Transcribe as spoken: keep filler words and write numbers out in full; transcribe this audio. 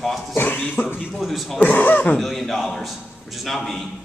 Cost is gonna be for people whose homes are worth a million dollars, which is not me.